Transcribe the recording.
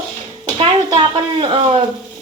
काय होतं, आपण.